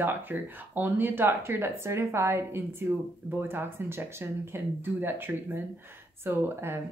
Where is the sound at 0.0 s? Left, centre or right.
Right.